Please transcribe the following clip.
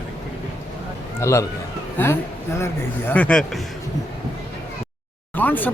நல்லா இருக்கு. நல்லா இருக்கு ஐடியா. கான்செப்ட்.